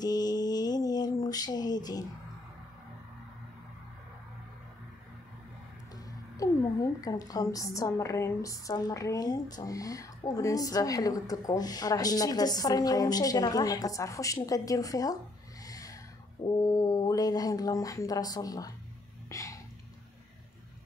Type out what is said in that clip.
يا المشاهدين. المهم كنبقاو مستمرين مستمرين. وبالنسبة بحال اللي قلت لكم راه الماكلة الصفرين يا المشاهدين ما كتعرفوا شنو كديروا فيها، ولا اله الا الله محمد رسول الله.